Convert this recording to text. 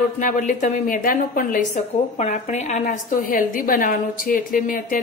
લોટના બદલે તમે મેદાનો પણ લઈ શકો, પણ આપણે આ નાસ્તો હેલ્ધી બનાવવાનો છે એટલે મેં અત્યારે